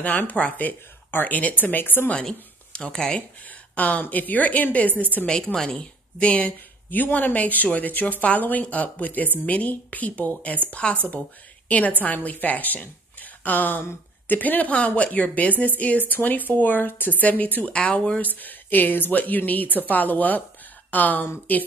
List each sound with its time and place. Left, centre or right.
0.0 s a woman's voice: left
2.1 s speech: centre
3.7 s a woman's voice: left
5.2 s a woman's voice: centre
12.0 s a woman's voice: left
17.7 s a woman's voice: left